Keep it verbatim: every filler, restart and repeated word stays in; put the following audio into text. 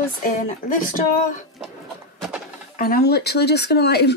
In this drawer, and I'm literally just gonna like